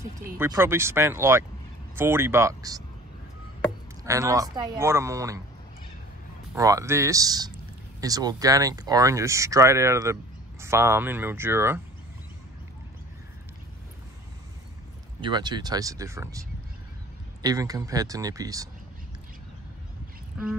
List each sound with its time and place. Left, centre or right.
0.0 s speech: centre
4.0 s speech: centre
6.5 s speech: centre
15.1 s speech: centre
20.4 s a sound: centre